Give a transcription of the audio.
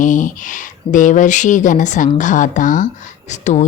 దేవర్షిగణ సంఘాత.